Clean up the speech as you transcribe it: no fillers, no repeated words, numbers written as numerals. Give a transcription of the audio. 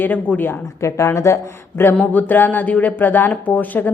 ഉയരം കൂടിയ അണക്കെട്ടാണിത്. ബ്രഹ്മപുത്ര നദിയുടെ പ്രധാന പോഷക